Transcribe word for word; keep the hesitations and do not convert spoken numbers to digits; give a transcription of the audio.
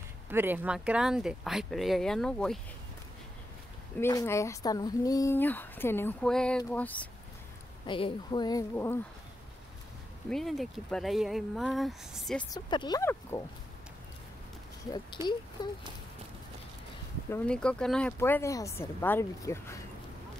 Pero es más grande. Ay, pero yo ya no voy. Miren, allá están los niños. Tienen juegos. Ahí hay juegos. Miren, de aquí para allá hay más. Sí, es súper largo. Y aquí lo único que no se puede es hacer barbecue.